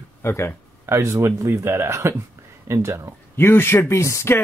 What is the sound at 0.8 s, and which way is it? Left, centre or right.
Speech, right.